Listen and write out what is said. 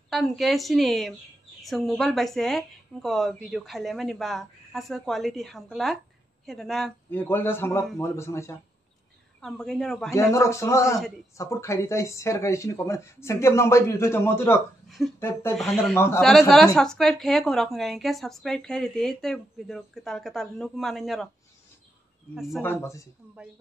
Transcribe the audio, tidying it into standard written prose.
Tamkhe sini chwng mobile bai se wngko video khailaimani ba aswk quality hamglak he da na. Quality hamglak mobile bwswk naisa. Ang bagwi norok bahai je norok chwngno support khaidi tai share khaidi chini comment. Chwng tei nong bai video tong mo turok. Tei bahai norok no jara jara subscribe khaiya korok hwnkhe subscribe khai ridi tei video kwtal kwtal nuk manai norok. Mokan basi se. Hambai.